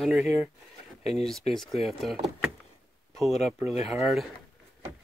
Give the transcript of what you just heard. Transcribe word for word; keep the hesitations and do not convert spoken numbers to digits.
Under here, and you just basically have to pull it up really hard.